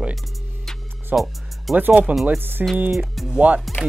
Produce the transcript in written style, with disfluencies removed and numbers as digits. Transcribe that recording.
Right. So let's open, let's see what